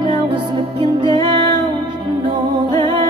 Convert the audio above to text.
I was looking down and all that.